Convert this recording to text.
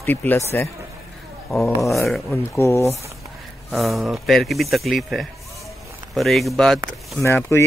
50+ है और उनको पैर की भी तकलीफ़ है। पर एक बात मैं आपको ये